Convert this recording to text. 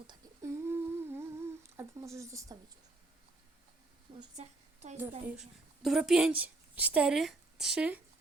Takie. Albo możesz zostawić już. Może tak, to jest Dobra, już. Dobra, 5, 4, 3,